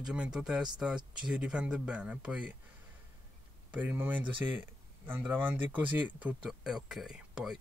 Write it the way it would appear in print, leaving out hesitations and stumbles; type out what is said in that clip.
Atteggiamento testa, ci si difende bene, poi per il momento se andrà avanti così tutto è ok. Poi.